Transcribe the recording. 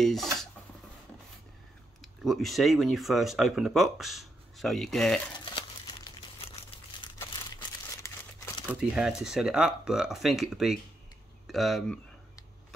Is what you see when you first open the box. So you get probably how to set it up, but I think it would be